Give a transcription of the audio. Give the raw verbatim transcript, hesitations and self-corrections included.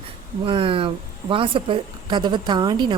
வாசப்ப கதவை தாண்டி.